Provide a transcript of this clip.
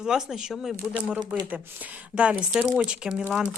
Власне, що ми будемо робити. Далі сирочки Міланка.